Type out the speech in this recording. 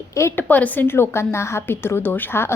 8% लोकांना हा पितृदोष हा.